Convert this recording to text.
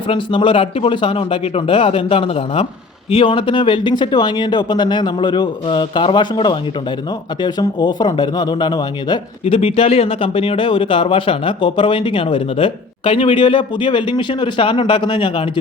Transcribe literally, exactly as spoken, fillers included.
Friends, നമ്മളൊരു അടിപൊളി സാധനം ഉണ്ടാക്കിയിട്ടുണ്ട്. അതെന്താണെന്ന് കാണാം. ഈ ഓണത്തിന് വെൽഡിംഗ് സെറ്റ് വാങ്ങിയതിന്റെ ഒപ്പം തന്നെ നമ്മളൊരു കാർ വാഷും കൂടെ വാങ്ങിയിട്ടുണ്ടായിരുന്നു. അത്യാവശ്യം ഓഫർ ഉണ്ടായിരുന്നു, അതുകൊണ്ടാണ് വാങ്ങിയത്. ഇത് ബിറ്റാലി എന്ന കമ്പനിയുടെ ഒരു കാർ വാഷാണ്. കോപ്പർ വൈൻഡിങ് ആണ് വരുന്നത്. കഴിഞ്ഞ വീഡിയോയിലെ പുതിയ വെൽഡിംഗ് മെഷീൻ ഒരു സ്റ്റാൻഡ് ഉണ്ടാക്കുന്നത് ഞാൻ കാണിച്ചു.